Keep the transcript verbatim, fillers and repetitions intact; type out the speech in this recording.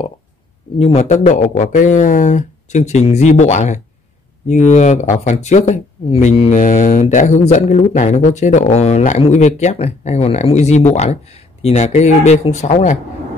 Nhưng mà tốc độ của cái chương trình di bộ này, như ở phần trước ấy, mình đã hướng dẫn cái nút này nó có chế độ lại mũi V kép này hay còn lại mũi di bộ đấy, thì là cái B không sáu này.